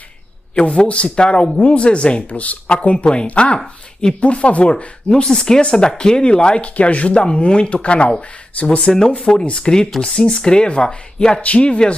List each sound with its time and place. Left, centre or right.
0.6 s speech: left
5.2 s speech: centre; by 7.2 s left
7.2 s speech: left
8.9 s speech: centre
9.4 s speech: left
11.4 s speech: left